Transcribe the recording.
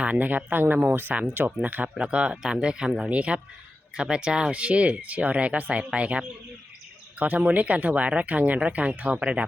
านนะครับ ตั้งนะโมสามจบนะครับ แล้วก็ตามด้วยคำเหล่านี้ครับ ข้าพเจ้าชื่ออะไรก็ใส่ไปครับ ขอทำบุญด้วยการถวายระฆังเงินระฆังทองประดับ